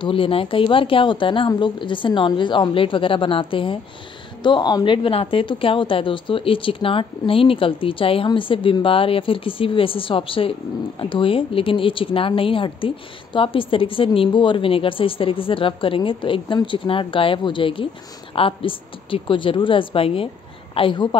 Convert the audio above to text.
धो लेना है। कई बार क्या होता है ना, हम लोग जैसे नॉनवेज ऑमलेट वगैरह बनाते हैं तो ऑमलेट बनाते हैं तो क्या होता है दोस्तों, ये चिकनाहट नहीं निकलती, चाहे हम इसे विम बार या फिर किसी भी वैसे शॉप से धोएं, लेकिन ये चिकनाहट नहीं हटती। तो आप इस तरीके से नींबू और विनेगर से इस तरीके से रब करेंगे तो एकदम चिकनाहट गायब हो जाएगी। आप इस ट्रिक को ज़रूर आजमाइए। I hope.